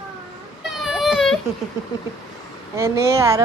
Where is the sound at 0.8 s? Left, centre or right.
Centre.